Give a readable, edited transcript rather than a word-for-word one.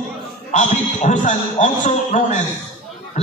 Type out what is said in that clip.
Abid Hossain, also known as.